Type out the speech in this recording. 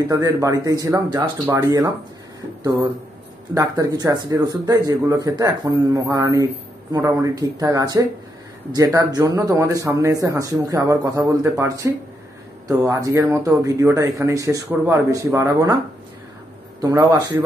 তাদের বাড়িতেই ছিলাম, জাস্ট বাড়ি এলাম। তো ডাক্তার কিছু অ্যাসিডের ওষুধ দেয়, যেগুলো খেতে এখন মহারানী মোটামুটি ঠিকঠাক আছে, যেটার জন্য তোমাদের সামনে এসে হাসি মুখে আবার কথা বলতে পারছি। তো আজকের মতো ভিডিওটা এখানেই শেষ করবো, আর বেশি বাড়াবো না। তোমরাও আশীর্বাদ।